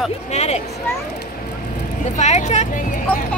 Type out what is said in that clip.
Maddox. The fire truck?